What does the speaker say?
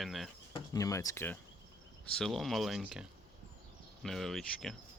Німецьке село маленьке, невеличке.